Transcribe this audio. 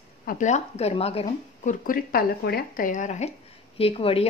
आपल्या गरमागरम कुरकुरीत पालकवड्या तयार आहेत. ही एक वडी.